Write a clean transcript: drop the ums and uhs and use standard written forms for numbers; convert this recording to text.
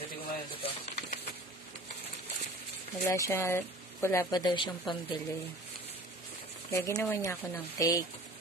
Wala pa daw siyang pambili. Kaya ginawa niya ako ng cake.